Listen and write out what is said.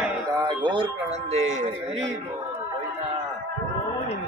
Gaur Pranande.